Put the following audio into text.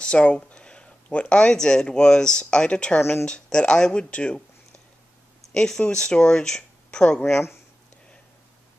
So what I did was I determined that I would do a food storage program.